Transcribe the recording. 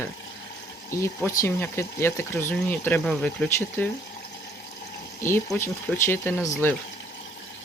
І потім, як я так розумію, треба виключити. І потім включити на злив.